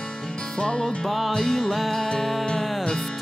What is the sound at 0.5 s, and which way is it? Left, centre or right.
Music, centre.